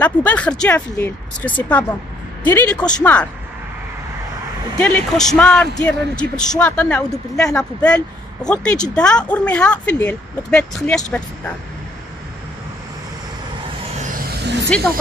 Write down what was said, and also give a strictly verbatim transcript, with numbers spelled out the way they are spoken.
La poubelle خرجيها في الليل parce que c'est pas bon، ديري les cauchemars، دير les cauchemars، دير تجيب الشواطن، نعوذ بالله. La poubelle غلقي جدها ورميها في الليل، ما تبات تخليهاش تبات في الدار. نزيد.